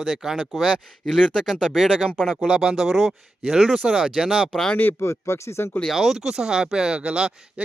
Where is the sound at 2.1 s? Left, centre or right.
Centre.